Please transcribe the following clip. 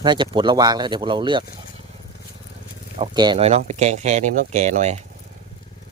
น่าจะปลดระวางแล้วเดี๋ยวเราเลือก เอาแก่หน่อยเนาะไปแกงแคนี่มันต้องแก่หน่อย